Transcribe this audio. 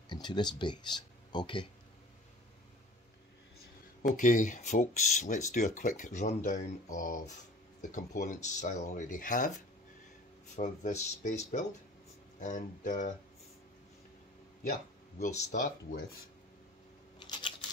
Into this base. Okay. Okay, folks, let's do a quick rundown of the components I already have for this base build. And yeah, we'll start with